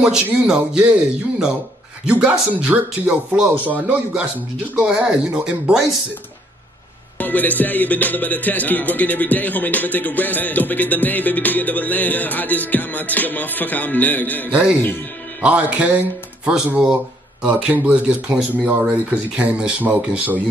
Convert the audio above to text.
What you know, yeah, you know. You got some drip to your flow, so I know you got some. Just go ahead, you know, embrace it. What they say, you been nothing but a test. Keep working every day, homie, never take a rest. Don't forget the name, baby, D double N. I just got my ticket, motherfucker, I'm next. Hey, all right, King. First of all, King Blizz gets points with me already because he came in smoking, so you.